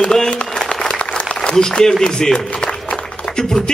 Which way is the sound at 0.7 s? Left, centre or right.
Left.